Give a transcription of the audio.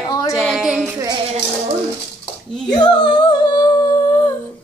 Oregon Trail. You.